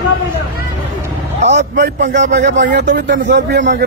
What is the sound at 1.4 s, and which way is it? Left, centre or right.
A man's voice, right.